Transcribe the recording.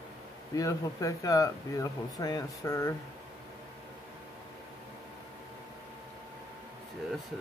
Beautiful pickup, beautiful transfer. Just